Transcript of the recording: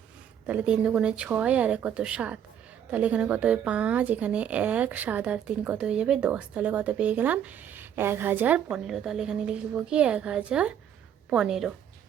তাহলে 3 দুগুণে 6 আর 1 কত 7, তাহলে এখানে কত হবে 5, এখানে 1, 7 আর 3 কত হয়ে যাবে 10। তাহলে কত পেয়ে গেলাম 1015। তাহলে এখানে লিখবো কি 1015।